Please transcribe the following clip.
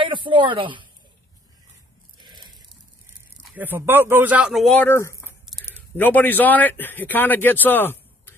State of Florida, if a boat goes out in the water, nobody's on it, it kind of gets